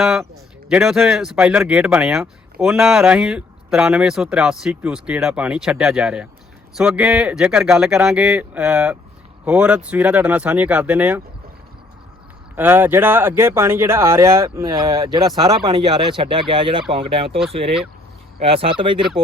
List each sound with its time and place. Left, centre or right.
0.0 s speech: centre
12.5 s speech: centre